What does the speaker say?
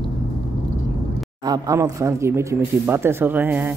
आप अहमद खान की मीठी मीठी बातें सुन रहे हैं।